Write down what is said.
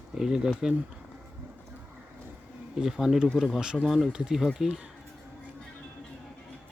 এই যে দেখেন, এই যে পানির উপরে ভাসমান অতিথি পাখি।